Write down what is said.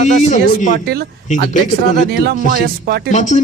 CS Patil, ಅಧ್ಯಕ್ಷರಾದ Neelamma S Patil.